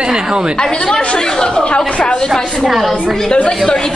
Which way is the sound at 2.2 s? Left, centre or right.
Centre.